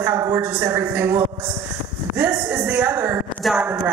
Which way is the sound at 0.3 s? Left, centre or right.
Right.